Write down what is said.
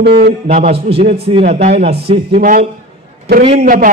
Να μας πούσουν έτσι δυνατά ένα σύνθημα πριν να